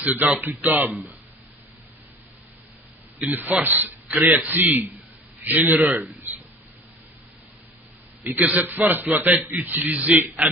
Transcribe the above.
Dans tout homme une force créative, généreuse, et que cette force doit être utilisée à